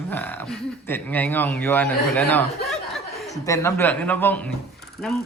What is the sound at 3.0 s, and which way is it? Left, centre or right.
Chuckle, centre.